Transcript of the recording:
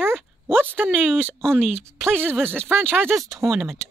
What's the news on the Places vs. Franchises tournament?